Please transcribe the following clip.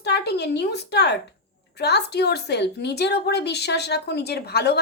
Starting a new start. Trust yourself. নিজের ওপরে বিশ্বাস রাখো, নিজের ভালোবাসা।